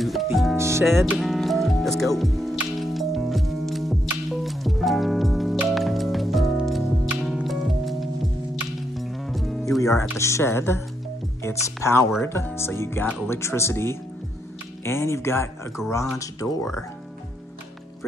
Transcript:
The shed. Let's go. Here we are at the shed. It's powered, so you got electricity and you've got a garage door.